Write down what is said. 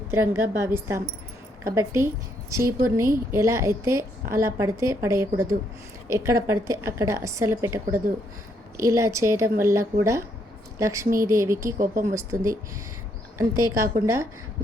పవిత్రంగా భావిస్తాం. కాబట్టి చీపుర్ని ఎలా అయితే అలా పడితే పడేయకూడదు. ఎక్కడ పడితే అక్కడ అస్సలు పెట్టకూడదు. ఇలా చేయడం వల్ల కూడా లక్ష్మీదేవికి కోపం వస్తుంది. అంతేకాకుండా.